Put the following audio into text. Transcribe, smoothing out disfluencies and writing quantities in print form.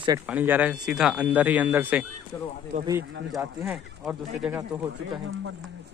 Side पानी जा रहा है सीधा अंदर ही अंदर से। तो अभी हम जाते हैं और दूसरी जगह तो हो चुका है।